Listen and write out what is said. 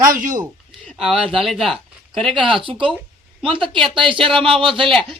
આવશું. આવા ઝાલે જા. ખરેખર હાચું કહું, મને તો કહેતાય શરમ આવે છે લ્યા.